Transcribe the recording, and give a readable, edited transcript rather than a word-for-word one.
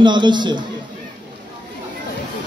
লৈছে।